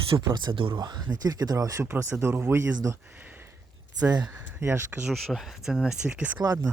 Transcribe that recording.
Всю процедуру, не тільки дорогу, всю процедуру виїзду. Це, я ж кажу, що це не настільки складно.